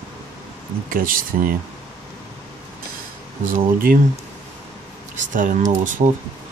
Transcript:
и качественнее. Залудим, ставим новый слот.